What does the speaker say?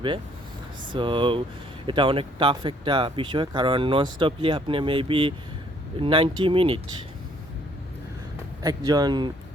So এটা অনেক tough একটা বিষয়, কারণ ননস্টপলি আপনি মেবি 90 মিনিট একজন।